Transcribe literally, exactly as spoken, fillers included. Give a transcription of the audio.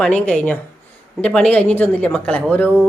പണിയും കഴിഞ്ഞോ? എന്റെ പണി കഴിഞ്ഞിട്ടൊന്നുമില്ല മക്കളെ. ഓരോ.